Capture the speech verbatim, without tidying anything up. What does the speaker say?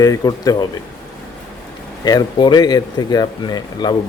করতে হবে। এরপরে এর থেকে আপনি লাভ।